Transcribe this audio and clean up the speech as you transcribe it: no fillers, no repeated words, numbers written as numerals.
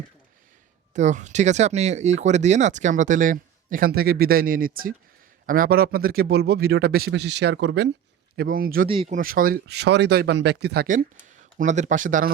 তো ঠিক আছে, আপনি এই করে দিয়েন। আজকে আমরা তাহলে এখান থেকে বিদায় নিয়ে নিচ্ছি। আমি আবারও আপনাদেরকে বলবো, ভিডিওটা বেশি বেশি শেয়ার করবেন এবং যদি কোনো সহৃদয়বান ব্যক্তি থাকেন ওনাদের পাশে দাঁড়ানো।